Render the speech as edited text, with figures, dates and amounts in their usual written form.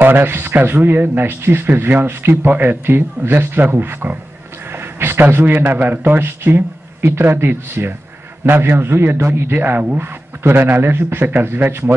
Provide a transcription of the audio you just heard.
Oraz wskazuje na ścisłe związki poety ze Strachówką. Wskazuje na wartości i tradycje, nawiązuje do ideałów, które należy przekazywać